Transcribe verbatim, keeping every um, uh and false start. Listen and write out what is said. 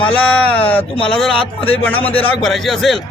मला तुम्हाला जर आतमध्ये बनामध्ये राख भरायची असेल.